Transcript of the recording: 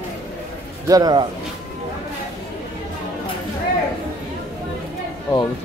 General. Oh.